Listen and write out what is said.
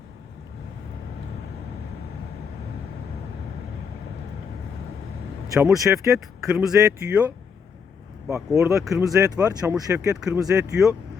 Çamur Şevket kırmızı et yiyor. Bak orada kırmızı et var. Çamur Şevket kırmızı et yiyor.